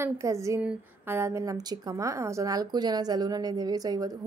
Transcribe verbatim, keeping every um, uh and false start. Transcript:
ನನ್ನ ಕಸಿನ್, ಅದಾದಮೇಲೆ ನಮ್ಮ ಚಿಕ್ಕಮ್ಮ. ಸೊ ನಾಲ್ಕು ಜನ ಸಲೂನಲ್ಲಿದ್ದೀವಿ. ಸೊ ಇವತ್ತು.